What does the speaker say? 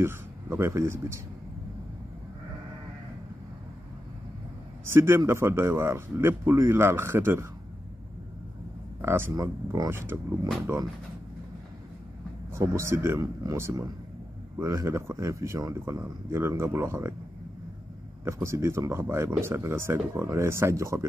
Da koy faje si biti. Siddéem dafa doy waar, lépp luy laal xëtër, asthme ak bronchite ak lu mën a doon, xobu siddéem moo si mën. Bu la neex nga def ko infusion di ko naan. Jëlal nga bu loxo rek, def ko si litre ndox, bàyyi ba mu sedd, nga segg ko, da ngay sàjj xob yi.